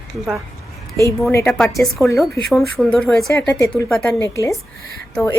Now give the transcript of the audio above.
বাহ, এই বোন এটা পারচেস করলো, ভীষণ সুন্দর হয়েছে, একটা তেঁতুল পাতার নেকলেস। তো।